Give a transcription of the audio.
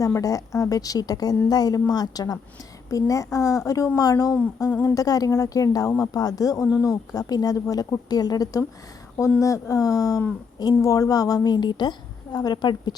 നമ്മുടെ ബെഡ്ഷീറ്റൊക്കെ എന്തായാലും മാറ്റണം. പിന്നെ ഒരു മണവും അങ്ങനത്തെ കാര്യങ്ങളൊക്കെ ഉണ്ടാവും. അപ്പോൾ അത് ഒന്ന് നോക്കുക. പിന്നെ അതുപോലെ കുട്ടികളുടെ അടുത്തും ഒന്ന് ഇൻവോൾവ് ആവാൻ വേണ്ടിയിട്ട് അവരെ പഠിപ്പിച്ചു.